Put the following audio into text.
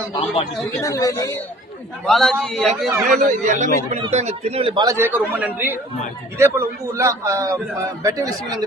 திருநெல்வேலி பாலாஜி. மேலும் இது எல்லாமே இது பண்ணி கொடுத்தா எங்க திருநெல்வேலி பாலாஜி ரொம்ப நன்றி. இதே போல உங்க ஊர்ல பெட்டவெளி சிவலிங்க.